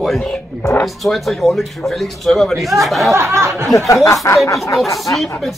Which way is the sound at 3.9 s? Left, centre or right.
Left.